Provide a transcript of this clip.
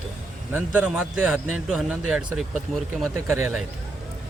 ನಂತರ ಮತ್ತೆ 18-11-2023ಕ್ಕೆ ಮತ್ತೆ ಕರೆಯಲಾಯಿತು.